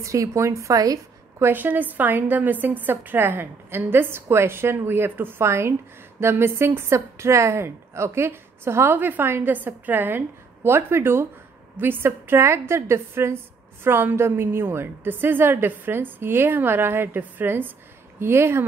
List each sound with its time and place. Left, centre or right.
0.0 s a woman's voice: right
1.5 s a woman's voice: right
5.4 s a woman's voice: right
18.2 s a woman's voice: right